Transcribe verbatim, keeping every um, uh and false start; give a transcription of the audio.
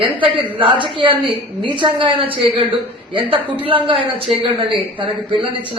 ఎంతటి రాజకీయాన్ని నీచంగా అయినా చేయగలడు, ఎంత కుటిలంగా అయినా చేయగలడని తనకి పిల్లనిచ్చిన.